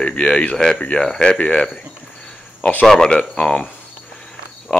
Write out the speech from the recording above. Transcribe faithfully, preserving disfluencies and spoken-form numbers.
Yeah, he's a happy guy. Happy, happy. Oh, sorry about that. Um,